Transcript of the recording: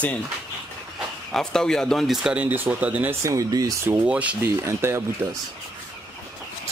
After we are done discarding this water, the next thing we do is to wash the entire butas.